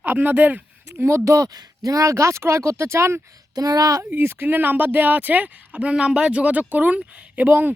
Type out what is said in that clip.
আপনাদের মধ্যে যারা গাছ ক্রয় করতে চান তেনারা স্ক্রিনে নাম্বার দেওয়া আছে, আপনার নাম্বারে যোগাযোগ করুন এবং।